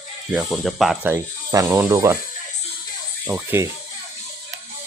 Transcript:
เดี๋ยวผมจะปาดใส่ฝั่งโน้นดูก่อน โอเค